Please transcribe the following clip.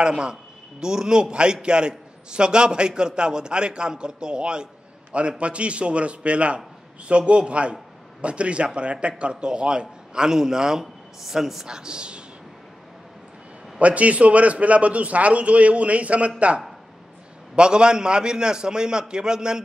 કાળમાં દૂરનો ભાઈ ક્યારેક સગા ભાઈ કરતા વધારે કામ કરતો હોય અને 2500 વર્ષ પહેલા સગો ભાઈ ભત્રીજા પર એટેક કરતો હોય. આનું નામ સંસાર. 2500 વર્ષ પહેલા બધું સારું જ હોય એવું નહીં સમજતા. ભગવાન મહાવીરના સમયમાં કેવળ જ્ઞાન.